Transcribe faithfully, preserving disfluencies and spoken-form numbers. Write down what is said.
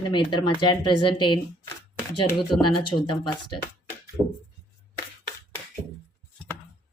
మీ ఇద్దరి మధ్య and present ఏం జరుగుతుందన్న చూద్దాం ఫస్ట్.